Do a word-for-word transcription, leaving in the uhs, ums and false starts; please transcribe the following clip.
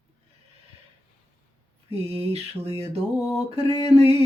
Вийшли до криниці.